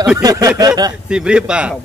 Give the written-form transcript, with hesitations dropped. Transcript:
សៀមរាបបាទ។